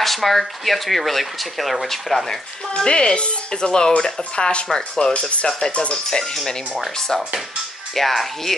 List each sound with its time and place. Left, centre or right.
0.0 s speech: centre
2.7 s speech: left
4.7 s speech: centre
5.6 s speech: left
6.0 s speech: centre
7.9 s speech: centre